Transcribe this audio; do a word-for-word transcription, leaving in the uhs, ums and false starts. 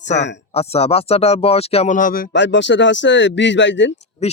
আচ্ছা। হ্যাঁ। আচ্ছা, বাচ্চাটার বয়স কেমন হবে? ভাই, বাচ্চাটা হচ্ছে বিশ বাইশ দিন। বিশ।